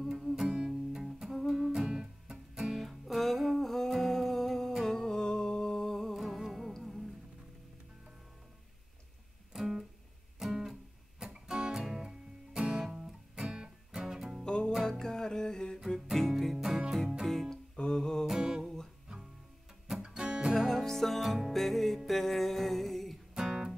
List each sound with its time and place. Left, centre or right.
0.4 s music: centre
1.9 s music: right
2.7 s music: centre
6.1 s music: centre
9.5 s music: centre
14.4 s music: left
16.1 s music: centre
17.3 s music: centre
17.7 s humming: centre
18.2 s music: centre
18.6 s music: centre
20.0 s guitar: right
20.5 s music: centre
23.3 s guitar: centre